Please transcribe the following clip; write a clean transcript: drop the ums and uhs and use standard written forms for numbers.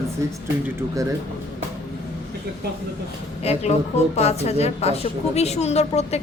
6 22 carat. 1,05,500। খুবই সুন্দর প্রত্যেক।